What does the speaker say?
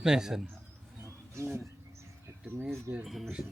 আপনি আইছেন? আপনার একটা মেয়ের বিয়ের জন্য।